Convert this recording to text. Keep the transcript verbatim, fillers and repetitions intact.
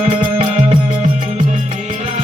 (no speech)